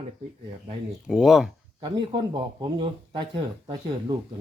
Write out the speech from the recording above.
ได้ไปแบบใดนี่ โอ้ ก็มีคนบอกผมอยู่ตาเชิดตาเชิดลูกตัว